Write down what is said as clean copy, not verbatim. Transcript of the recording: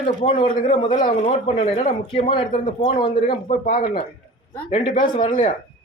இந்த ஃபோன் வருதுங்கிற முதல்ல அவங்க நோட் பண்ணணும். என்னடா முக்கியமான இடத்துல இருந்து ஃபோன் வந்திருக்கேன், போய் பார்க்கணும். ரெண்டு பேச வரலையா?